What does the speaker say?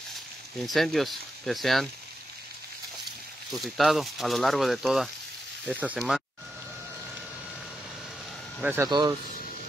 Incendios que se han suscitado a lo largo de toda esta semana. Gracias a todos.